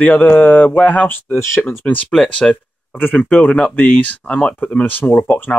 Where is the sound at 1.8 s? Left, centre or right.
Left.